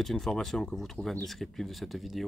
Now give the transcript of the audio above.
C'est une formation que vous trouvez en descriptif de cette vidéo.